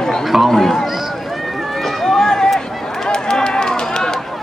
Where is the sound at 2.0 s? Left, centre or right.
Centre.